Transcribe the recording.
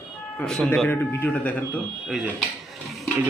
সুন্দর। দেখেন, একটু ভিডিওটা দেখেন তো, এই যে।